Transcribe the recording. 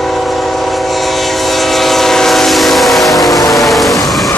(no speech)